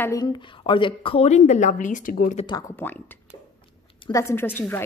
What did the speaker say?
Telling or they're coding the lovelies to go to the taco point. That's interesting, right?